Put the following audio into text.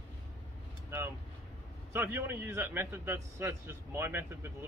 So if you want to use that method, that's just my method with a little